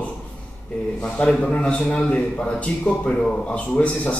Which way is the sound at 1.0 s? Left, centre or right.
Centre.